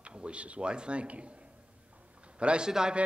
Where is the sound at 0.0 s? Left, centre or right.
Right.